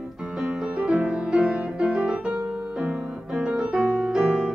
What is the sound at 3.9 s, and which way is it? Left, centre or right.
Music, centre.